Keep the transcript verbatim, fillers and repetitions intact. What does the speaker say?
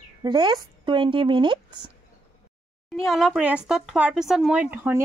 Rest twenty minutes. অলপ ৰেষ্টত থোৱাৰ পিছত মই ধনিয়া।